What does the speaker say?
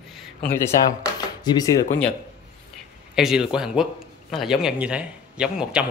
Không hiểu tại sao. JVC là của Nhật, LG là của Hàn Quốc, nó là giống nhau như thế, giống 100%.